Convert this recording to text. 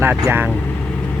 ลาดยาง